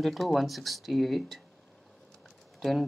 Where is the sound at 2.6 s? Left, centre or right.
Centre.